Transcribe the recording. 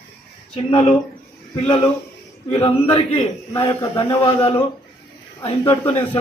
చిన్నలు, పిల్లలు, వీరందరికీ నా యొక్క ధన్యవాదాలు. ఇంతటితో నేను.